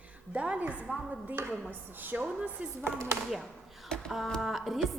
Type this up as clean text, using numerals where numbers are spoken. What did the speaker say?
Далі з вами дивимося, що у нас із вами є.